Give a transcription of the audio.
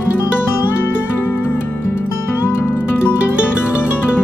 (no speech)